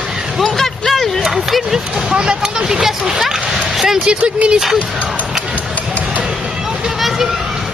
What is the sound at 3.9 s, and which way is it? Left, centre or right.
Speech, right.